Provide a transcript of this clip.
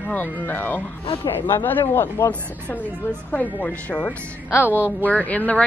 Oh no. Okay, my mother wants some of these Liz Claiborne shirts. Oh, well, we're in the right